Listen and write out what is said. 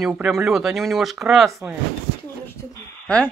Него прям лед, они у него аж красные. А?